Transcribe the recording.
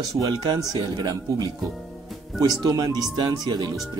Su alcance al gran público, pues toman distancia de los